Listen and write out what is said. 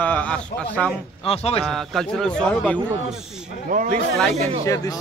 Assam cultural song Bihu. Please like and share this.